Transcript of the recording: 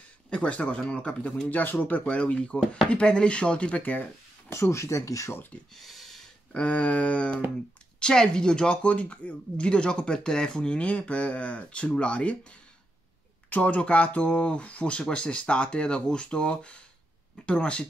E questa cosa non l'ho capita, quindi già solo per quello vi dico di prendere i sciolti, perché sono usciti anche i sciolti. C'è il videogioco per telefonini, per cellulari. Ci ho giocato forse quest'estate, ad agosto, per una settimana.